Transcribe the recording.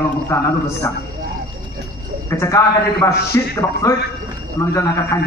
Long kumta naduh ba sdang. Ka jaka ka dei kaba shit kaba khluit, ma ngi don ha ka thaiñ.